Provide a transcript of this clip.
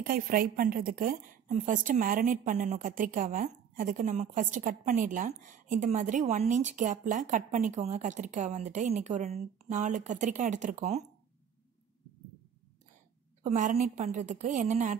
கத்திரிக்காய் ஃப்ரை பண்ணுறதுக்கு நம்ம ஃபஸ்ட்டு மேரினேட் பண்ணணும் கத்திரிக்காவை. அதுக்கு நம்ம ஃபஸ்ட்டு கட் பண்ணிடலாம். இந்த மாதிரி 1 இன்ச் கேப்பில் கட் பண்ணிக்கோங்க கத்திரிக்காய் வந்துட்டு. இன்றைக்கி ஒரு 4 கத்திரிக்காய் எடுத்திருக்கோம். இப்போ மேரினேட் பண்ணுறதுக்கு என்னென்ன ஆட்